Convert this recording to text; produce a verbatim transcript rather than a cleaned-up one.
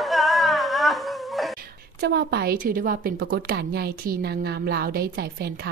ຈະວ່າໄປຖືໄດ້ວ່າເປັນປາກົດການໃຫຍ່ທີ່ນາງງາມລາວໄດ້ໃຈແຟນຄລັບ.